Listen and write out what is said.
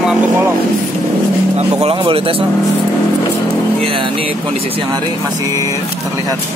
Lampu kolong. Lampu kolongnya boleh tes, no? Iya, ini kondisi siang hari masih terlihat.